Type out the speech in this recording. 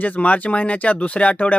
म्हणजेच मार्च महिन्याच्या दुसऱ्या आठवड्या.